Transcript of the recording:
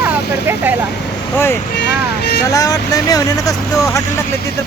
भावाकडे भेटायला. होय. हा. चला, वाटलं मेहुण्यानं कसलं तो हॉटेल टाकलं ते तर.